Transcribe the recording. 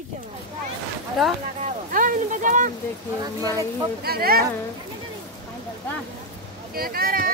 तो देखिए माई है।